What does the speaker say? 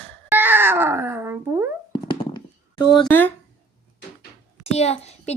Що? Я.